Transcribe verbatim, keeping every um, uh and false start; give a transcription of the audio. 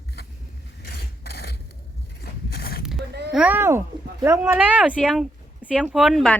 เอ้าลงมาแล้วเสียงเสียงพลบัน